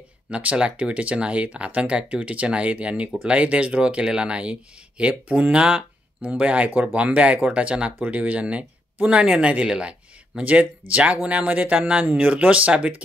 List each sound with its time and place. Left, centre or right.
0.3 s speech: right
10.4 s speech: right